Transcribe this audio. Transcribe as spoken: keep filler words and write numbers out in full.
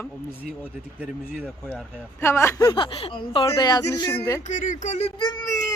O müziği, o dedikleri müziği de koy arkaya. Tamam. Orada yazmış şimdi. Kırık kalbimi.